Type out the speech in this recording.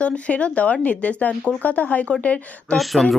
ফেরত দেওয়ার নির্দেশ দেন কলকাতা হাইকোর্টের তৎকালীন।